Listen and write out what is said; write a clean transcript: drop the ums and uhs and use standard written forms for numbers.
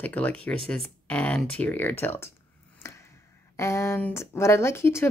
Take a look, here's his anterior tilt. And what I'd like you to